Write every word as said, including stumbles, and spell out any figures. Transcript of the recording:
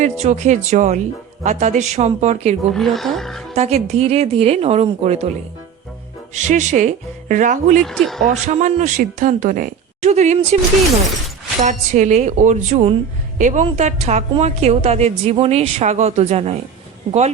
চোখের জল আর তাদের সম্পর্কের গভীরতা তাকে ধীরে ধীরে নরম করে তোলে। শেষে রাহুল একটি অসামান্য সিদ্ধান্ত নেয়। শুধু রিমঝিমকেই নয়, তার ছেলে অর্জুন এবং তার ঠাকুমাকেও তাদের জীবনে স্বাগত জানায়। গল্প।